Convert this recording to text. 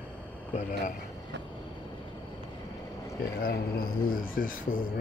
But yeah, I don't know who is this fool.